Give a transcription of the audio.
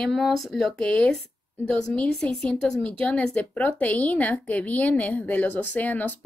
Tenemos lo que es 2.600 millones de proteína que viene de los océanos.